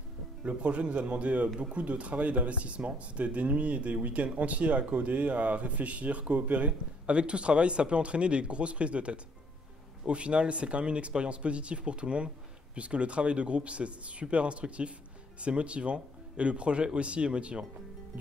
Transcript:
Le projet nous a demandé beaucoup de travail et d'investissement. C'était des nuits et des week-ends entiers à coder, à réfléchir, coopérer. Avec tout ce travail, ça peut entraîner des grosses prises de tête. Au final, c'est quand même une expérience positive pour tout le monde, puisque le travail de groupe, c'est super instructif, c'est motivant, et le projet aussi est motivant.